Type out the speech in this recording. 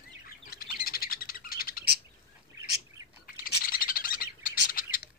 (no speech)